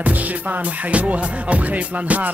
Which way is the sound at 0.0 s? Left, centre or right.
Right.